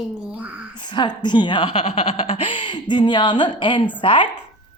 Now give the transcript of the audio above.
Dünya. Sert dünya. Dünyanın en sert.